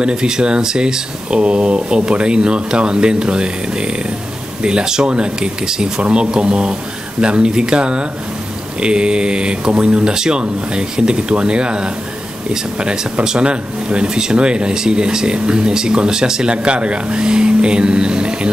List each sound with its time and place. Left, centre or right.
0.0 s speech: centre